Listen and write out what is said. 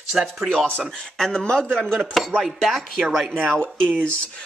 So that's pretty awesome. And the mug that I'm going to put right back here right now is